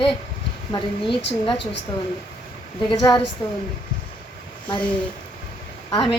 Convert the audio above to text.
మరి నీచంగా చూస్తూ ఉంది, దిగజారుస్తూ ఉంది. మరి ఆమె.